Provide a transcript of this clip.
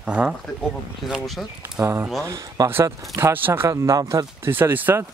Вақте об ки набошад, мақсад таш чанд қадр намтар тезтар истад.